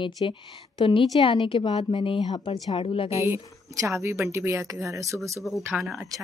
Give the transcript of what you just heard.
नीचे। तो नीचे आने के बाद मैंने यहाँ पर झाड़ू लगाई। चाबी बंटी भैया के घर है, सुबह सुबह उठाना अच्छा।